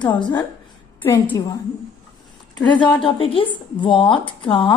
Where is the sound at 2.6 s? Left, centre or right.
Centre.